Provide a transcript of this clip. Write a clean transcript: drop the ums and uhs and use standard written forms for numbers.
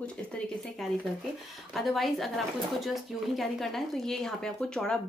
कुछ इस तरीके से कैरी करके। अदरवाइज अगर आपको इसको जस्ट यूं ही कैरी करना है तो ये यहाँ पे आपको चौड़ा।